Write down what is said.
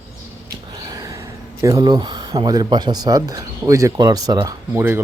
এ হলো আমাদের বাসার ছাদ, ওই যে কলার চারা মরে গেল।